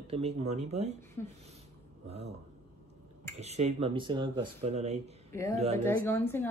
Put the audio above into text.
To make money, boy? Wow. I shave mommy sing a gospel and I do Yeah, but I gone sing.